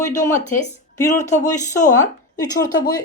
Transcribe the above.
Boy domates, 1 orta boy soğan, 3 orta boy.